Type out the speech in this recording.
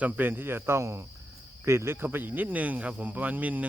จำเป็นที่จะต้อง กรีดลึกเข้าไปอีกนิดนึงครับผมประมาณมิลนึง